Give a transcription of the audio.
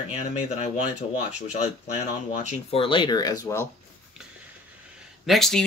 Anime that I wanted to watch, which I plan on watching for later as well. Next.